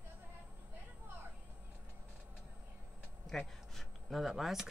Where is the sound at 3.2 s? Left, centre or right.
Centre.